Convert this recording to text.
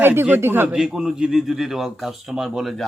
এদিক ওদিক হবে। যে কোনো জিনিস যদি কাস্টমার বলে যে।